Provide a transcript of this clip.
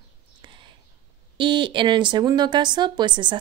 Y en el segundo caso, pues.